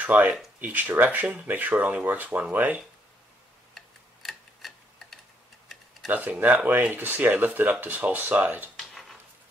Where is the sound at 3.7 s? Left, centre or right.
Centre.